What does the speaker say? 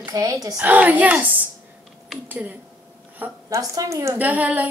Okay, this Oh, yes! You did it. Last time you The hell.